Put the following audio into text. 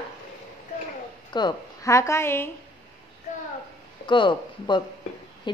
Cup. हा काय आहे? कप. बघ. हे.